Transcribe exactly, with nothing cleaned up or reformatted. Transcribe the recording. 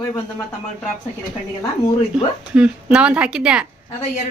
ಹೋಗಿ ಬಂದು ಮತ್ತೆ ಅಮ್ಮ ಡ್ರಾಪ್ಸ್ ಹಾಕಿದೆ ಕಣ್ಣಿಗೆಲ್ಲ, ಮೂರು ಇದ್ವು. ಹ್ಮ್, ನಾ ಒಂದು ಹಾಕಿದ್ದೆ. ಅದ. ಎರಡು.